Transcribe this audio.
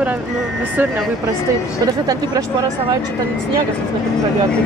Yra, nu, visur negu įprastai. Bet aš ten tik prieš porą savaičių ten sniegas vis matyt pradėjo. Tai.